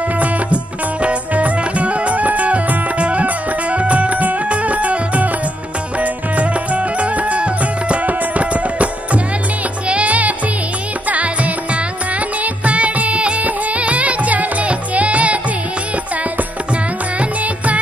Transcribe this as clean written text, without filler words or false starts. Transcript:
जल के भीतर नंगन खड़े हैं, जल के भीतर नंगन।